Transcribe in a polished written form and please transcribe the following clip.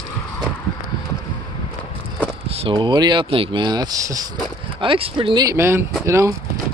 So what do y'all think, man? That's just, I think it's pretty neat, man. You know,